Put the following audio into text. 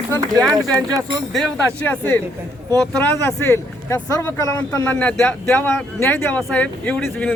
Band banjo असून, देवदासी असेल, पोतराज असेल, त्या सर्व कलावंतांना न्याय द्यावा साहेब, एवढीच विनंती.